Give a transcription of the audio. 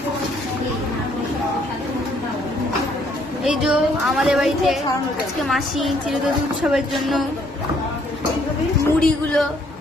এই যে আমাদের বাড়িতে আজকে মাসি চিড়ে উৎসবের জন্য মুড়িগুলো।